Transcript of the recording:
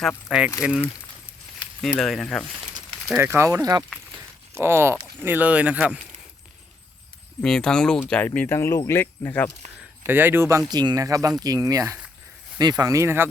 ครับ แตกเป็น นี่เลยนะครับ แต่เขานะครับ ก็นี่เลยนะครับ มีทั้งลูกใหญ่มีทั้งลูกเล็กนะครับ แต่จะให้ดูบางกิ่งนะครับ บางกิ่งเนี่ย นี่ฝั่งนี้นะครับ